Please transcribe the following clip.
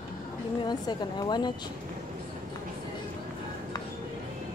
Give me 1 second. I wanna check.